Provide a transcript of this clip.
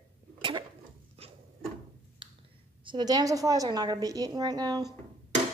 Come here. So the damselflies are not going to be eaten right now.